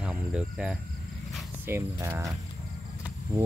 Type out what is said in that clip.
Hồng được xem là vua.